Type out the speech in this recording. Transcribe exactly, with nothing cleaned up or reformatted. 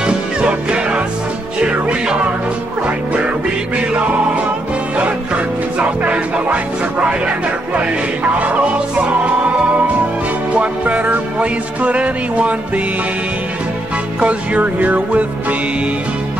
Look at us, here we are, right where we belong. The curtain's up and the lights are bright and they're playing our old song. What better place could anyone be? 'Cause you're here with me.